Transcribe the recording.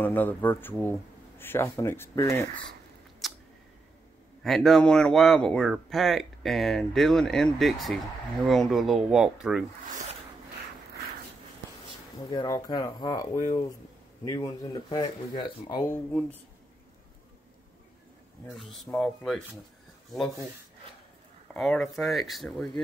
Another virtual shopping experience. I ain't done one in a while, but we're packed and Dillon and Dixie. We're gonna do a little walkthrough. We got all kind of Hot Wheels, new ones in the pack. We got some old ones. There's a small collection of local artifacts that we